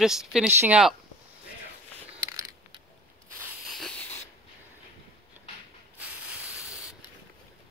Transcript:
Just finishing up.